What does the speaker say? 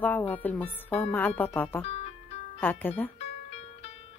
ضعوها في المصفاة مع البطاطا هكذا.